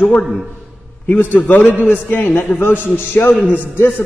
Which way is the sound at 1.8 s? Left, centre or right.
Left.